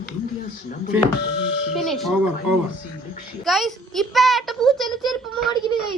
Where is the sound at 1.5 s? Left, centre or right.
Right.